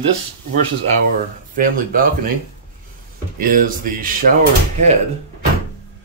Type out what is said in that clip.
This versus our family balcony is the shower head.